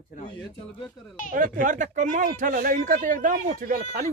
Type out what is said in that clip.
ये चलबे करेला। अरे तुहार तो कम्मा उठल है, इनका तो एकदम उठ गल खाली।